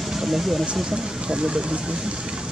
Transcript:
ថតមកយកអានេះសិនថតយកបែបនេះ។